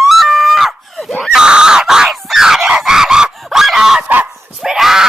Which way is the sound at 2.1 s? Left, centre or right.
Centre.